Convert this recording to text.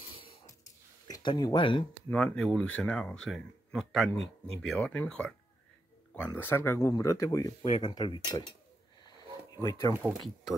Están igual, no han evolucionado, o sea, no están ni peor ni mejor. Cuando salga algún brote voy a cantar victoria. Y voy a echar un poquito.